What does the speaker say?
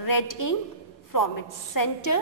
Red ink from its center.